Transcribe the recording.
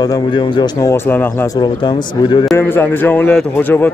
Videomiz yosh novvoslar narxlarini so'rab o'tamiz. Bu videoda Andijon viloyati Xo'jaobod.